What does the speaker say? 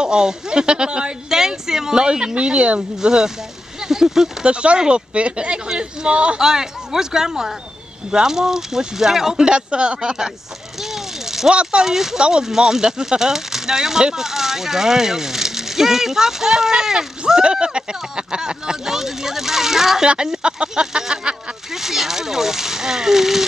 Oh. It's large. Thanks, Emily. No, it's medium. The shirt will fit. It's extra small. All right, where's Grandma at? Grandma? Which grandma? Here, open That's for you guys. Well, I thought that was mom. No, your mama. Well, dang. Yay, popcorn! Woo! No, those in the other bag. I know. Chrissy, this one's yours.